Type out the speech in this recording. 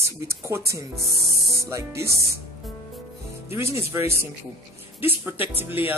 With coatings like this. The reason is very simple. These protective layers